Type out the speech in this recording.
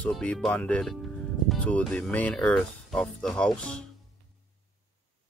Be bonded to the main earth of the house.